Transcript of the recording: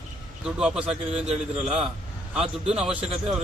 ದುಡ್ಡು ವಾಪಸ್ ಹಾಕಿದ್ವಿ ಅಂತ ಹೇಳಿದ್ರಲ್ಲ, ಆ ದುಡ್ಡಿನ ಅವಶ್ಯಕತೆ ಅವ್ರಿಗೆ.